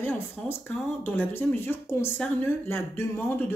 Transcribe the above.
En France, quand dans la deuxième mesure concerne la demande de